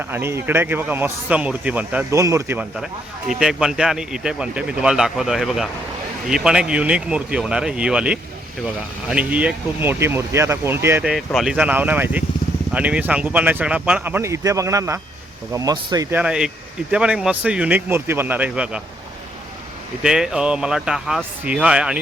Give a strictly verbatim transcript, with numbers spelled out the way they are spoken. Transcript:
आणि इकडे एक हे बघा, मस्त मूर्ती बनतात, दोन मूर्ती बनतात आहे. इथे एक बनते आणि इथे एक बनते. मी तुम्हाला दाखवतो. हे बघा, ही पण एक युनिक मूर्ती होणार आहे ही वाली. हे बघा, आणि ही एक खूप मोठी मूर्ती आहे. आता कोणती आहे ते ट्रॉलीचं नाव नाही माहिती आणि मी सांगू पण नाही शकणार. पण आपण इथे बघणार ना, बघा मस्त इथे ना एक, इथे पण एक मस्त युनिक मूर्ती बनणार आहे. हे बघा, इथे अं, मला वाटतं हा सिंह आहे आणि.